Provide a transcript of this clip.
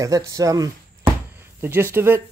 That's the gist of it.